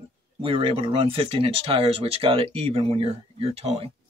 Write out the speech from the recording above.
We were able to run 15-inch tires, which got it even when you're towing.